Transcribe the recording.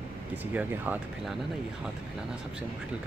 किसी के आगे हाथ फैलाना ना, ये हाथ फैलाना सबसे मुश्किल।